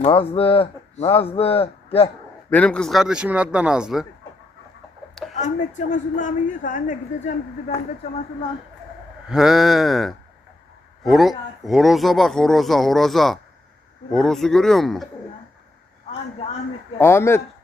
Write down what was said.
Nazlı, Nazlı gel. Benim kız kardeşimin adı da Nazlı. Ahmet çamaşırlarımı yıka anne, gideceğim dedi, ben de çamaşırlarımı. He. Horoza bak, horoza, horoza. Horozu görüyor musun? Anca Ahmet gel. Ahmet.